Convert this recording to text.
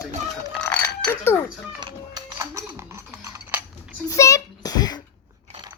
ตูด ฉันไม่ได้หนีแก ฉัน 10